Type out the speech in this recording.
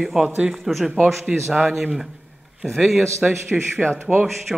O tych, którzy poszli za Nim: wy jesteście światłością.